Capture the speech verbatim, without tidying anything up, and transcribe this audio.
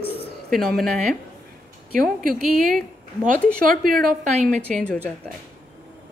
Phenomena है। क्यों? क्योंकि ये बहुत ही short period of time में चेंज हो जाता है।